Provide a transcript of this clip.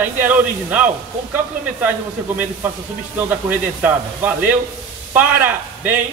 Ainda era original? Com qual quilometragem você recomenda que faça a substituição da correia dentada? Valeu, parabéns!